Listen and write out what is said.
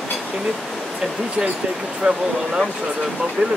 In it, and DJs, they can travel alone, so the mobility.